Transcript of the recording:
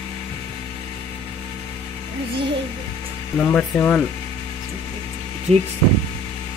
Number 7, 6.